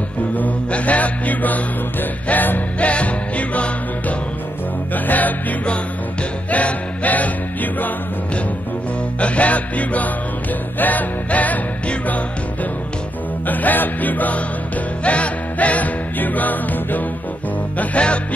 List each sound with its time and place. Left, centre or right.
0.4 s mantra: left
2.9 s music: left
4.9 s mantra: left
6.5 s music: left
9.2 s music: left
13.5 s music: left
17.7 s music: left